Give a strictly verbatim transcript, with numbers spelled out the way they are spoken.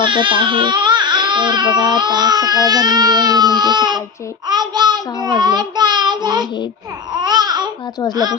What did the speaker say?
स्वागत आहे. तर बघा, आता सकाळ झालेली आहे, म्हणजे सकाळचे सहा वाजले आणि हे पाच वाजल्यापासून.